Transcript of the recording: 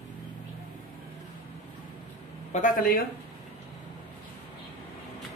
पता चलेगा।